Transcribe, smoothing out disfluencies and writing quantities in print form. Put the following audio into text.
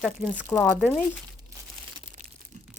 Так він складений.